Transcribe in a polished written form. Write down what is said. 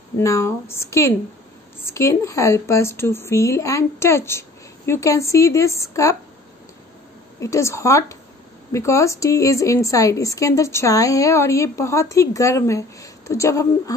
Now skin. Skin help us to feel and touch. You can see this cup. It is hot because tea is inside. इसके अंदर चाय है और ये बहुत ही गर्म है। तो जब हम